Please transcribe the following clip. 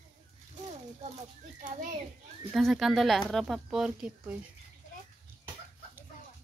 Están sacando la ropa porque pues.